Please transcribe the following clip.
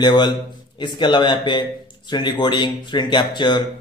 Level. इसके अलावा यहाँ पे screen recording, screen capture,